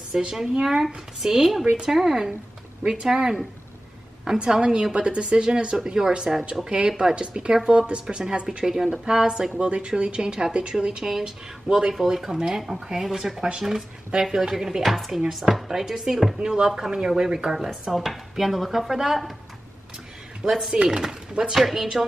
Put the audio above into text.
Decision here. See? Return. Return. I'm telling you, but the decision is yours, Sag, okay? But just be careful if this person has betrayed you in the past. Like, will they truly change? Have they truly changed? Will they fully commit? Okay, those are questions that I feel like you're going to be asking yourself. But I do see new love coming your way regardless, so be on the lookout for that. Let's see. What's your angel